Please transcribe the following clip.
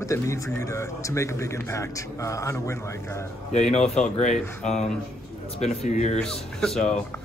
What did that mean for you to make a big impact on a win like that? Yeah, it felt great. It's been a few years, so.